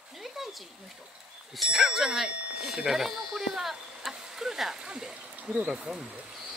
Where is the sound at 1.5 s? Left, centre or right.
Centre.